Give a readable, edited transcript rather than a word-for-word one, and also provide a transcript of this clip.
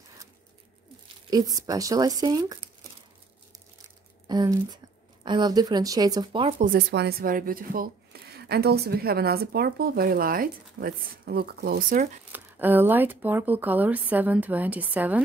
It's special, I think. And I love different shades of purple. This one is very beautiful. And also we have another purple, very light. Let's look closer. Light purple color 727.